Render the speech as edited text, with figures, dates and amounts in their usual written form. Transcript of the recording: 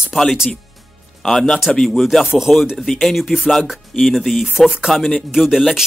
Municipality. Nattabi will therefore hold the NUP flag in the forthcoming guild election.